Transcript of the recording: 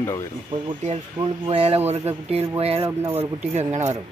30 കുട്ടികൾ സ്കൂളിൽ പോയാലോ ഒരു കുട്ടികൾ പോയാലോ പിന്നെ ഒരു കുട്ടിക്ക് എങ്ങനെ വരും?